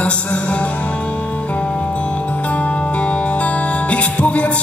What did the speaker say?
Lasem. I w powietrzu.